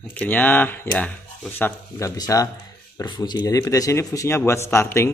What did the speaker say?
Akhirnya ya rusak, nggak bisa berfungsi. Jadi PTC ini fungsinya buat starting.